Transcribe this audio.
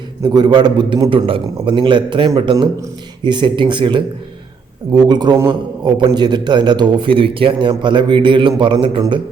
നിങ്ങൾക്ക് ഒരുപാട് ബുദ്ധിമുട്ടുണ്ടാക്കും. അപ്പം നിങ്ങൾ എത്രയും പെട്ടെന്ന് ഈ സെറ്റിങ്സുകൾ Google Chrome open ചെയ്തിട്ട് അതിന്റെ അകത്ത് ഓഫ് ചെയ്ത് വെക്കുക. ഞാൻ പല വീഡിയോകളിലും പറഞ്ഞിട്ടുണ്ട്.